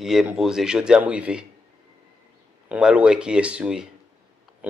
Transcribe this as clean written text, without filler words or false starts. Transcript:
Yè m poze, jodi a m rive. M pral wè kiyès yo ye.